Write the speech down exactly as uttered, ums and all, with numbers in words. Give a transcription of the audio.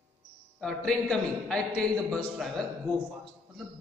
Train coming, I tell the bus driver, go fast. मतलब।